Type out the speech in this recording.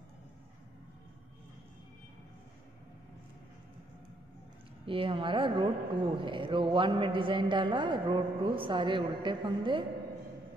ये हमारा रो 2 है। रो 1 में डिजाइन डाला, रो 2 सारे उल्टे फंदे।